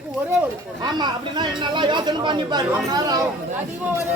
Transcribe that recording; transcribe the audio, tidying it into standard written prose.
ஒரே ஒரு பொண்ணு. ஆமா, அப்படின்னா என்னெல்லாம் யோசனை பண்ணி பாரு, ரொம்ப நேரம் ஆகும். அதிகமா.